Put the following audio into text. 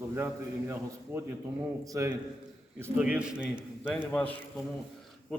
Прославляти ім'я Господнє, тому в цей історичний день ваш, тому.